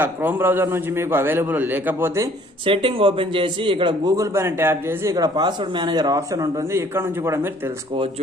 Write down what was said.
Chrome browser నుంచి మీకు available లేకపోతే సెట్టింగ్ ఓపెన్ చేసి ఇక్కడ గూగుల్ పైన ట్యాప్ చేసి ఇక్కడ password manager option ఉంటుంది. ఇక్కడ నుంచి కూడా మీరు తెలుసుకోవచ్చు.